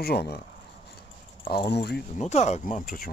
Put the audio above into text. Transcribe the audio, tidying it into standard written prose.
żonę. A on mówi, no tak, mam trzecią.